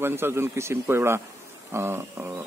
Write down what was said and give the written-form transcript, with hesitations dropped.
भन्छ जुन किसिमको एउटा।